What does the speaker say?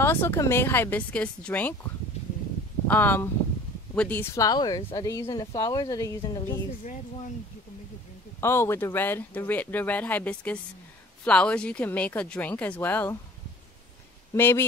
Also can make hibiscus drink with these flowers. Are they using the flowers or are they using the leaves? Just the red one, you can make a drink. Oh, with the red hibiscus flowers, you can make a drink as well. Maybe.